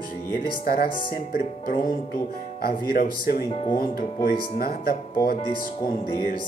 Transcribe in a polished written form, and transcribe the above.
E ele estará sempre pronto a vir ao seu encontro, pois nada pode esconder-se.